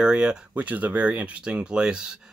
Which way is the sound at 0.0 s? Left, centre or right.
Centre.